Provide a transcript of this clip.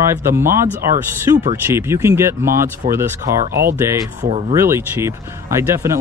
The mods are super cheap. You can get mods for this car all day for really cheap. I definitely